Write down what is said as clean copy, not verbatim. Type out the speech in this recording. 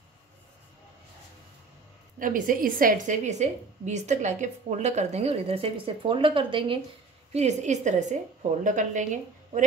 अब इसे इस साइड से भी इसे बीच तक लाके फोल्ड कर देंगे और इधर से भी इसे फोल्ड कर देंगे। फिर इसे इस तरह से फोल्ड कर लेंगे और।